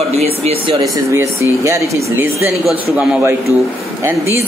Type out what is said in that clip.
DSBSC or SSBSC. Here it is less than equals to gamma by 2, and this